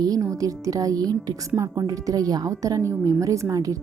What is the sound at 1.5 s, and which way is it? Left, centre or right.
Speech, right.